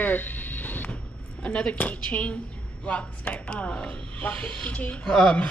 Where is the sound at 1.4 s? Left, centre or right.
Left.